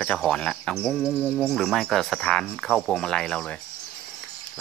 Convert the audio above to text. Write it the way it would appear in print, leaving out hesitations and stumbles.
ก็จะหอนละเอางงงงงงหรือไม่ก็สถานเข้าพวงมาลัยเราเลย